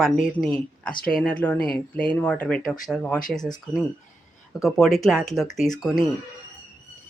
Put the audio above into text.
పన్నీర్ని ఆ స్ట్రెయినర్లోనే plain water పెట్టి ఒకసారి వాష్ చేసేసుకొని ఒక పొడి క్లాత్లోకి తీసుకొని.